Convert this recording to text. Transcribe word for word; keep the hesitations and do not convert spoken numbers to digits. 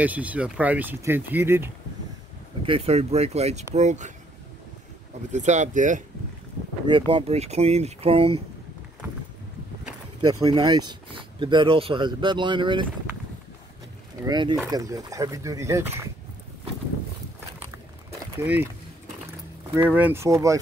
This is a privacy tint heated. Okay, third brake lights broke up at the top there. Rear bumper is clean, it's chrome. Definitely nice. The bed also has a bed liner in it. Alrighty, it's got a heavy duty hitch. Okay, rear end four by